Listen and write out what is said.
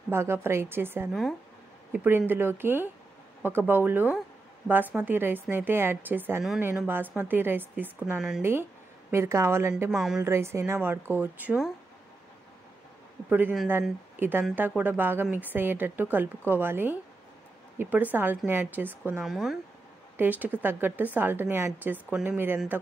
బాగా ఫ్రై చేశాను. ఇప్పుడు ఇందులోకి ఒక బౌలు బాస్మతి రైస్ని అయితే యాడ్ చేశాను. నేను బాస్మతి రైస్ తీసుకున్నానండి. మీరు కావాలంటే మామూలు రైస్ అయినా వాడుకోవచ్చు. ఇప్పుడు ఇదంతా కూడా బాగా మిక్స్ అయ్యేటట్టు కలుపుకోవాలి. ఇప్పుడు సాల్ట్ని యాడ్ చేసుకున్నాము. టేస్ట్కి తగ్గట్టు సాల్ట్ని యాడ్ చేసుకోండి. మీరు ఎంత